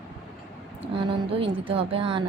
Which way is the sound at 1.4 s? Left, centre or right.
Centre.